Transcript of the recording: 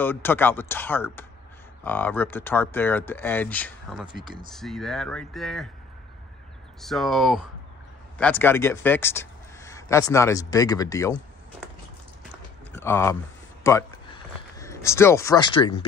Took out the tarp, ripped the tarp there at the edge. I don't know if you can see that right there. So that's got to get fixed. That's not as big of a deal, but still frustrating.